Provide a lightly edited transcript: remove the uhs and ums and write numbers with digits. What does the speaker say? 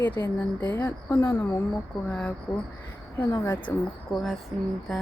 했는데 은호는 못 먹고 가고 현호가 좀 먹고 갔습니다.